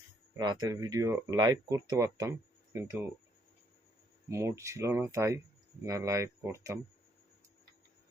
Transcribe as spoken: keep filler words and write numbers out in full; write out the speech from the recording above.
রাতের video live করতে পারতাম, কিন্তু মুড ছিল না, তাই না লাইভ করতাম।